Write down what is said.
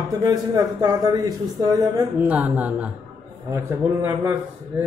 ভাবতে পেরেছিলেন এত তাড়াতাড়ি সুস্থ হয়ে যাবেন? না না না। আচ্ছা, বলুন আপনার।